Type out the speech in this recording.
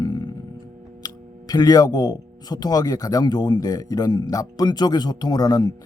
편리하고 소통하기에 가장 좋은데 이런 나쁜 쪽에 소통을 하는